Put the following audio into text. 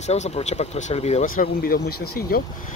Vamos a aprovechar para actualizar el video. Va a ser algún video muy sencillo.